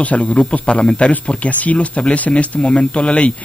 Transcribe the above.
A los grupos parlamentarios, porque así lo establece en este momento la ley.